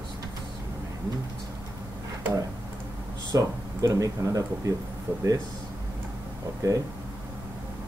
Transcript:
All right, so I'm going to make another copy for this. Okay.